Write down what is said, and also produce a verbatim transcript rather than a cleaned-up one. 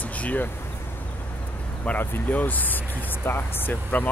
Dia maravilhoso que está para nós.